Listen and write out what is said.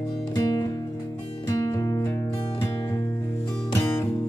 (no speech)